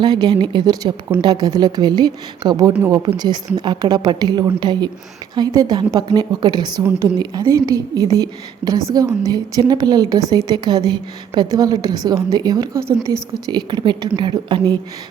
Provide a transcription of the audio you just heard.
అలాగే అని ఎదురు చెప్పకుండా గదిలోకి వెళ్ళి కబోర్డ్ని ఓపెన్ చేస్తుంది. అక్కడ పట్టీలు ఉంటాయి. అయితే దాని పక్కనే ఒక డ్రెస్ ఉంటుంది. అదేంటి ఇది డ్రెస్గా ఉంది, చిన్నపిల్లల డ్రెస్ అయితే కాదే, పెద్దవాళ్ళ డ్రెస్గా ఉంది, ఎవరి కోసం తీసుకొచ్చి ఇక్కడ పెట్టుంటాడు అని.